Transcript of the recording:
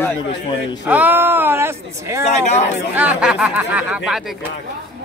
Niggas funny as shit. Oh, that's terrible. My nigga.